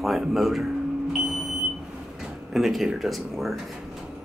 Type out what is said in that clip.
Quiet motor. Indicator doesn't work.